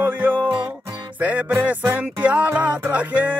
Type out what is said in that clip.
Dios, se presentía la tragedia.